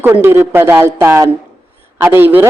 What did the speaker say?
கொண்டிருப்பதால் தான் அதை.